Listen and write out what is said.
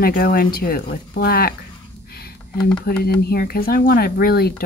I'm going to go into it with black and put it in here because I want a really